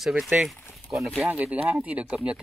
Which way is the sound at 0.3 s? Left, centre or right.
Right.